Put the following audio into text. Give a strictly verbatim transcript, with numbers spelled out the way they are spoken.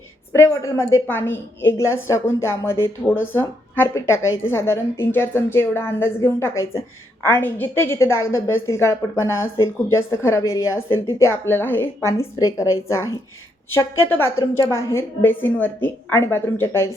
Spray बॉटलमध्ये पाणी एक glass टाकून त्यामध्ये थोडंसं हार्पिक टाकायचं, साधारण तीन चार चमचे एवढा अंदाज घेऊन टाकायचं. आणि जिथे जिथे डाग धब्बे असतील, काळपटपणा असेल, खूप जास्त खराब एरिया असेल, तिथे आपल्याला हे पाणी स्प्रे करायचं आहे. शक्यतो बाथरूमच्या बाहेर बेसिनवरती आणि बाथरूमच्या टाईल्स.